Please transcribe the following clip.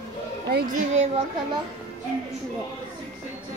Önce bir bakalım. Şuraya.